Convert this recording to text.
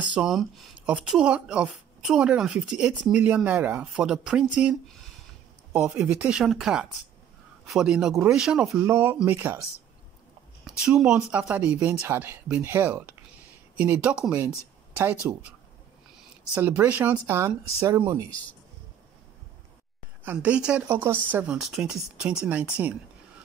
Sum of 258 million naira for the printing of invitation cards for the inauguration of lawmakers 2 months after the event had been held, in a document titled Celebrations and Ceremonies and dated August 7, 2019.